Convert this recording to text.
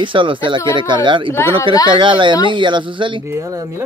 Y solo usted la quiere cargar. ¿Y por qué no quieres cargar a la Yasmín y a la Suseli? Bien, la Yasmín.